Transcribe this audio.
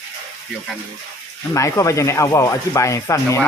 เกี่ยวกันอยู่ มันหมายความว่าจั่งใด เอาเว้าอธิบายให้ฟังแหน่เนาะ